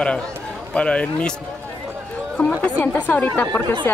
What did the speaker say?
para él mismo. ¿Cómo te sientes ahorita? Porque, o sea,